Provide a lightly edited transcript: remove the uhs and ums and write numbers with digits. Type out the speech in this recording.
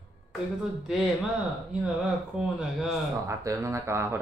ということで、まあ、今はコロナが、そう、あと世の中はほら。